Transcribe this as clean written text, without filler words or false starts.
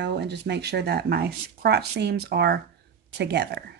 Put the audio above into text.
And just make sure that my crotch seams are together.